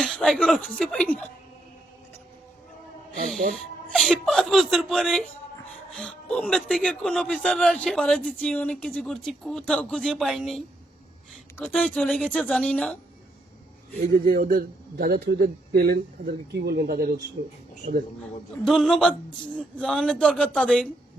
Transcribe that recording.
এগুলো খুঁজে পাই না। তারপর? এই 5 বছর পরে বোম্বে থেকে কোন অফিসাররা এসে পাড়া দিচ্ছি, অনেক কিছু করছি, কোথাও খুঁজে পাইনি, কোথায় চলে গেছে জানি না। এই যে যে ওদের যাদের থ্রুতে পেলেন তাদেরকে কি বলবেন? তাদের উৎস তাদের ধন্যবাদ জানানোর দরকার তাদের।